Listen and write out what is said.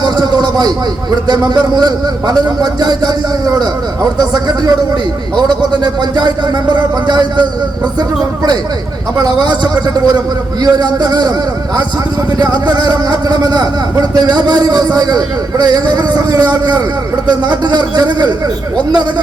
വർഷത്തോളമായി ഇവിടുത്തെ മെമ്പർ മുതൽ പലരും പഞ്ചായത്ത് അധികൃതരോട്, അവിടുത്തെ സെക്രട്ടറിയോടുകൂടി, അതോടൊപ്പം തന്നെ പഞ്ചായത്ത് മെമ്പർ, പഞ്ചായത്ത് പ്രസിഡന്റ് ഉൾപ്പെടെ നമ്മൾ അവകാശപ്പെട്ടിട്ട് പോലും ഈ ഒരു അന്ധകാരം, ആശുപത്രി മുമ്പിന്റെ അന്ധകാരം മാറ്റണമെന്ന് ഇവിടുത്തെ വ്യാപാരി വ്യവസായികൾ, ഇവിടെ ഏകോപന സമിതിയുടെ ആൾക്കാർ, ഇവിടുത്തെ നാട്ടുകാർ, ജനങ്ങൾ ഒന്നടങ്കം.